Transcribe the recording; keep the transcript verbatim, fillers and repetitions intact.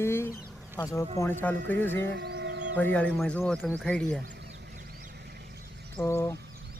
પાછું પાણી ચાલુ કર્યું છે વરિયાળીમાં. જુઓ તમે ખૈડિયા તો.